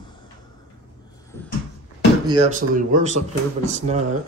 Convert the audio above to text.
Could be absolutely worse up there, but it's not.